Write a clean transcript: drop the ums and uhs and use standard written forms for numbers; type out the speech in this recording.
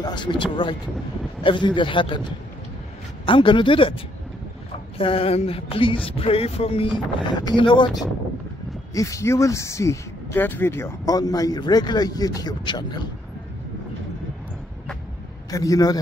Asked me to write everything that happened. I'm gonna do that. And please pray for me. You know what? If you will see that video on my regular YouTube channel, then you know that.